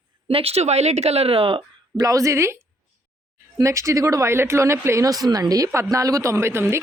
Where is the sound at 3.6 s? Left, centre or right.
Right.